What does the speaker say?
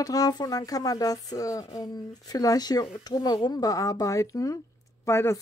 Drauf und dann kann man das vielleicht hier drumherum bearbeiten, weil das